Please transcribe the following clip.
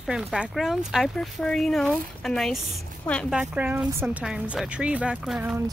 Different backgrounds. I prefer, you know, a nice plant background, sometimes a tree background.